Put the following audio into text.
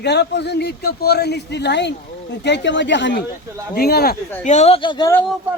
घरापासून इतकं पोरं निसती लाईन, त्याच्यामध्ये आम्ही धिंगाणा. घरावर.